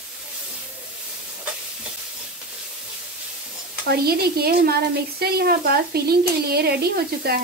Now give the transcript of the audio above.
और ये देखिए हमारा मिक्सचर यहाँ पर फिलिंग के लिए रेडी हो चुका है।